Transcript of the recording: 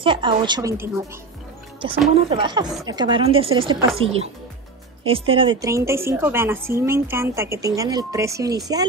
A $8.29. Ya son buenas rebajas. Acabaron de hacer este pasillo. Este era de 35. Vean, así me encanta que tengan el precio inicial.